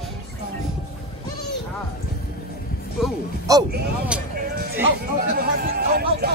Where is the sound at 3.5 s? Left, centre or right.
Centre.